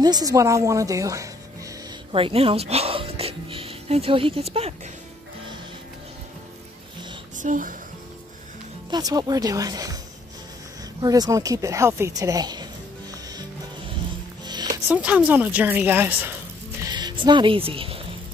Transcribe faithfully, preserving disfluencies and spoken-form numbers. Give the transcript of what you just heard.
This is what I want to do right now is walk until he gets back. So that's what we're doing. We're just gonna keep it healthy today. Sometimes on a journey, guys, it's not easy.